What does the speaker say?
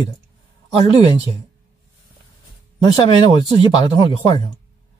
的，26元钱。那下面呢，我自己把这灯泡给换上。